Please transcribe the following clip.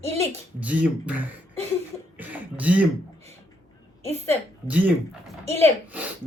İlik. Giyim. Giyim. İsim. Giyim. İlim.